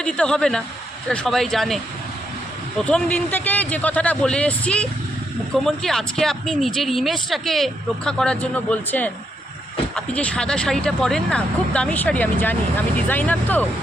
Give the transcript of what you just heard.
দিতে হবে না, সেটা সবাই জানে। প্রথম দিন থেকে যে কথাটা বলে এসেছি, মুখ্যমন্ত্রী আজকে আপনি নিজের ইমেজটাকে রক্ষা করার জন্য বলছেন। আপনি যে সাদা শাড়িটা পরেন না, খুব দামি শাড়ি, আমি জানি, আমি ডিজাইনার তো।